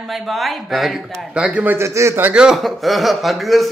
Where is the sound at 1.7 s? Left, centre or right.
Right.